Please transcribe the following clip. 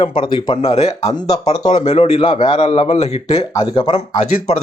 படத்துக்கு பண்ணாரு. அந்த படத்தோட மெலோடிலாம் வேற லெவலில் ஹிட்டு. அதுக்கப்புறம் அஜித் படத்துக்கு.